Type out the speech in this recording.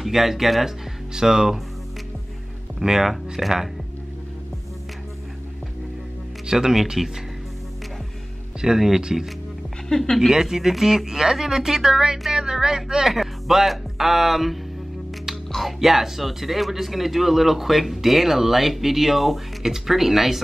You guys get us? So, Amira, say hi. Show them your teeth. Show them your teeth. You guys see the teeth? You guys see the teeth? They're right there, they're right there. But yeah, so today we're just gonna do a little quick day in a life video. It's pretty nice.